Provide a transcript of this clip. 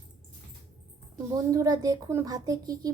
বন্ধুরা দেখুন ভাতে কি কি।